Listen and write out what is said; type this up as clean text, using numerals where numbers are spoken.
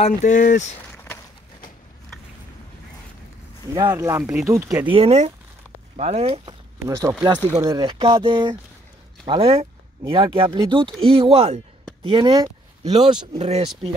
Antes, mirar la amplitud que tiene, ¿vale? Nuestros plásticos de rescate, ¿vale? Mirad qué amplitud, igual tiene los respiradores.